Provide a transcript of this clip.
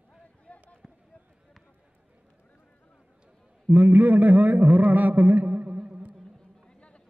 मंगलू ओंडे होय होर अड़ा को में।